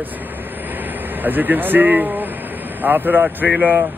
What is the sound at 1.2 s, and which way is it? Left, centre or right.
Speech, right.